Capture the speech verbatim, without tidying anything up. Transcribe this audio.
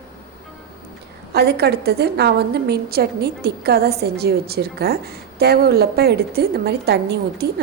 அதுக்கு அடுத்தது நான் வந்து மின்ட் சட்னி திக்காக தான் செஞ்சு வச்சுருக்கேன். தேவை உள்ளப்போ எடுத்து இந்த மாதிரி தண்ணி ஊற்றி.